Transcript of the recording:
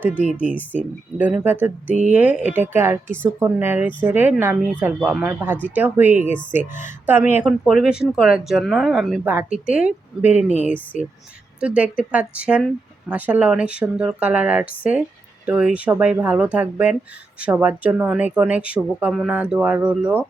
দিয়ে দিয়েছি। ধনেপাতা দিয়ে এটাকে আর কিছুক্ষণ নেড়ে চেড়ে নামিয়ে ফেলবো। আমার ভাজিটা হয়ে গেছে। তো আমি এখন পরিবেশন করার জন্য আমি বাটিতে বেড়ে নিয়ে এসেছি। তো দেখতে পাচ্ছেন মাশাআল্লাহ অনেক সুন্দর কালার আসছে। তো এই সবাই ভালো থাকবেন, সবার জন্য অনেক অনেক শুভকামনা, দোয়া রইলো।